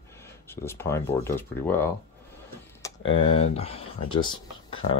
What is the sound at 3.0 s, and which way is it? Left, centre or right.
Speech, left.